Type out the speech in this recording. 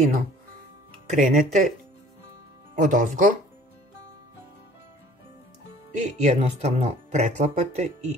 Krenete odozgo i jednostavno preklapate i